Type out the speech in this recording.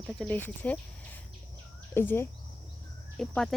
চলে এসেছে। এই যে এই পাতা।